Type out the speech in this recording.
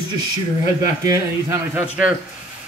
Just shoot her head back in anytime I touched her.